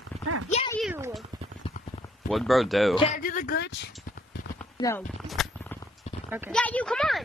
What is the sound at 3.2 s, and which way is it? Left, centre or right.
Speech, left.